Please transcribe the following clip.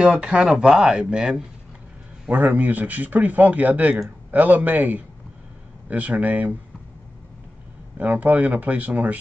Kind of vibe, man, with her music. She's pretty funky. I dig her. Ella Mai is her name. And I'm probably going to play some of her